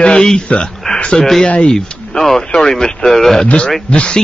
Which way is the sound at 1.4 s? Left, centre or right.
Left.